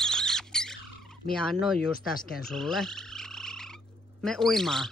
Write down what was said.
Mie annoin just äsken sulle. Me uimaa.